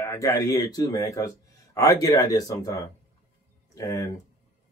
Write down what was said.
I got to hear it too, man, because I get out there sometime. And